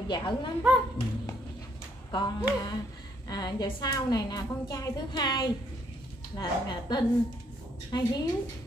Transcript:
Vợ lắm. Còn giờ sau này nè, con trai thứ hai là tên Hai Hiếu.